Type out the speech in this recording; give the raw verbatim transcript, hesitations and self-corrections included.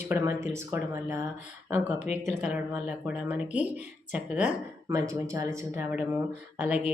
కూడా మనం తెలుసుకోవడం వల్ల, గొప్ప వ్యక్తులు కలవడం వల్ల కూడా మనకి చక్కగా మంచి మంచి ఆలోచనలు రావడము, అలాగే.